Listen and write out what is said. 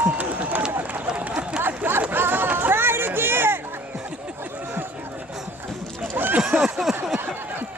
Try it again.